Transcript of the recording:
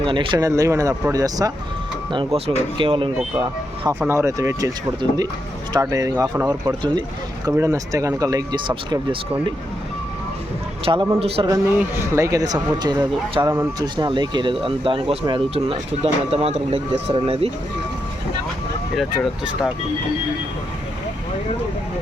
ఇంకా నెక్స్ట్ అనేది లైవ్ అనేది అప్లోడ్ చేస్తా. దానికోసం ఇంకా కేవలం ఇంకొక half an hour అయితే వెయిట్ చేసి పడుతుంది. స్టార్ట్ అయ్యేది ఇంకా half an hour పడుతుంది. ఇంకా వీడియో నచ్చితే కనుక లైక్ చేసి సబ్స్క్రైబ్ చేసుకోండి. చాలామంది చూస్తారు కానీ లైక్ అయితే సపోర్ట్ చేయలేదు. చాలామంది చూసినా లైక్ చేయలేదు. దానికోసమే అడుగుతున్నా. చూద్దాం ఎంత మాత్రం లైక్ చేస్తారనేది. ఈరోజు చూడొచ్చు స్టాక్.